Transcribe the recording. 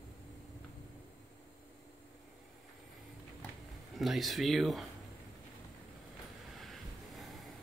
Nice view.